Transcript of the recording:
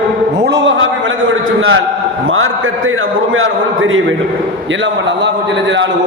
முழு வஹாபி விளங்க வேண்டும் சொன்னால் மார்க்கத்தை நாம் முழுமையான முறையில் தெரிய வேண்டும். எல்லாம் வல்ல அல்லாஹ் ஜல்ல ஜலாலுஹு.